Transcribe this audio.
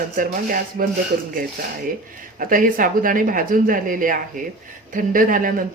नंतर मग गॅस बंद करून घ्यायचा आहे. आता हे साबुदाणे भाजून झालेले आहेत. थंड झाल्यानंतर.